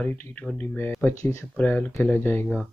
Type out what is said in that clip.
T20 match 25 अप्रैल खेला जाएगा।